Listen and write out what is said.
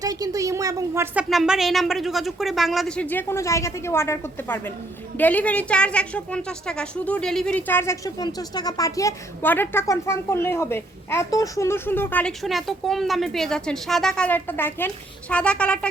এটাই কিন্তু ইমো এবং হোয়াটসঅ্যাপ নাম্বার। এই নাম্বারে যোগাযোগ করে বাংলাদেশের যে কোনো জায়গা থেকে অর্ডার করতে পারবেন। ডেলিভারি চার্জ 150 টাকা, শুধু ডেলিভারি চার্জ 150 টাকা পাঠিয়ে অর্ডারটা কনফার্ম করলেই হবে। এত সুন্দর সুন্দর কালেকশন এত কম দামে পেয়ে যাচ্ছেন। সাদা কালারটা দেখেন, সাদা কালারটা।